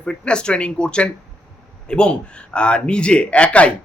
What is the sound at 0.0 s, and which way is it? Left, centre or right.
A man's voice, centre.